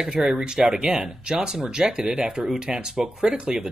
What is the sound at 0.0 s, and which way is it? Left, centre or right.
Speech, centre.